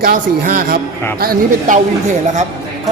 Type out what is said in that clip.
945 ครับ ครับ อันนี้เป็นเตาวินเทจแล้วครับ